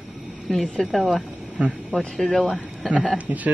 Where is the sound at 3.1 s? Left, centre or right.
Right.